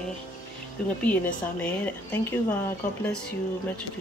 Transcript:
သူငပိရည်နဲ့စားမယ်တဲ့။ Thank you ပါ။ God bless you. မချူ။